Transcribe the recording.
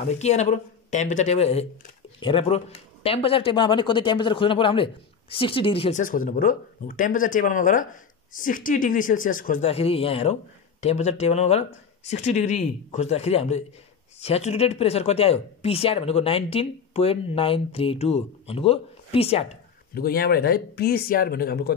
हामीले के हेर्नु पऱ्यो? टेम्परेचर टेबल हेर्नु पऱ्यो। टेम्परेचर टेबलमा पनि कति टेम्परेचर खोज्नु पऱ्यो हामीले? 60 डिग्री सेल्सियस खोज्नु पऱ्यो। टेम्परेचर टेबलमा गएर 60 डिग्री सेल्सियस खोज्दाखेरि यहाँ हेरौँ, टेम्परेचर टेबलमा गएर 60 डिग्री खोज्दाखेरि हामीले सेचुरेटेड प्रेसर कति आयो? पिस्याट भनेको 19.932 भनेको पिस्याट भनेको यहाँबाट हेर्दाखेरि पिस्याट भनेको हाम्रो।